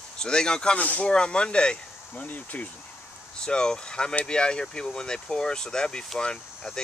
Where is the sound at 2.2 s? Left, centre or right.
Left.